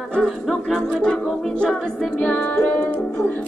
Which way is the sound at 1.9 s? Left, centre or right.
Centre.